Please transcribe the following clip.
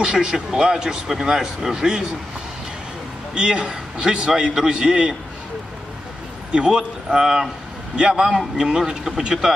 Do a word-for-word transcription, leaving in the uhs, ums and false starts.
Слушаешь их, плачешь, вспоминаешь свою жизнь и жизнь своих друзей. И вот а, я вам немножечко почитаю.